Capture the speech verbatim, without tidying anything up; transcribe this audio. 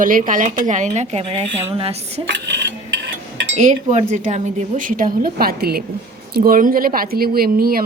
জলের কালারটা জানি না ক্যামেরায় কেমন আসছে। এরপর যেটা আমি দেবো সেটা হলো পাতিলেবু। গরম জলে পাতিলেবু এমনিই।